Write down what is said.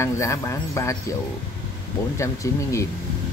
Đang giá bán 3.490.000.